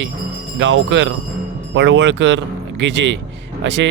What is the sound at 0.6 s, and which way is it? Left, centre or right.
Speech, right.